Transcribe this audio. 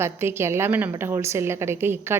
பத்திக் எல்லாமே நம்மகிட்ட ஹோல்சேலில் கிடைக்கும். இக்கா.